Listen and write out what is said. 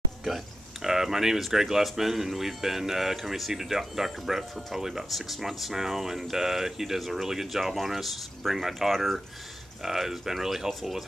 Go ahead. My name is Greg Leffman, and we've been coming to see Dr. Brett for probably about 6 months now, and he does a really good job on us. Bring my daughter has been really helpful with